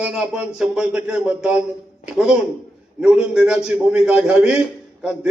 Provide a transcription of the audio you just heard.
आपण 100% मतदान करून निवडून देण्याची भूमिका घ्यावी, कारण.